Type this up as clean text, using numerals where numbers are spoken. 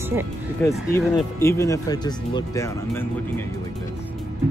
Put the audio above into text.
Shit. Because even if I just look down, I'm then looking at you like this.